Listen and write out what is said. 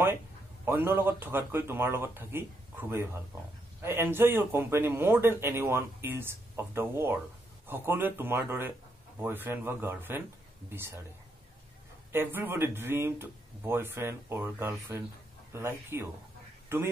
মই অন্যৰ লগত থকাতকৈ তোমাৰ লগত থাকি খুবেই ভাল পাওঁ। I enjoy your company more than anyone else of the world. সকলোৱে তোমাৰ দৰে বয়ফ্ৰেণ্ড বা গাৰ্লফ্ৰেণ্ড বিচাৰে। Everybody dream boyfriend or girlfriend like you. তুমি।